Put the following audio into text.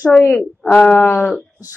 অবশ্যই।